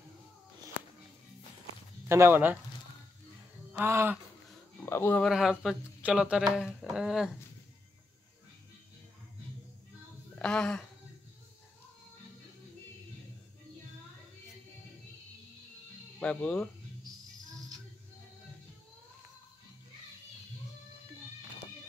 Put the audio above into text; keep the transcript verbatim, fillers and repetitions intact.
है ना बना। हाँ बाबू हमारे हाथ पर चलता रहे। आ, आ, बाबू।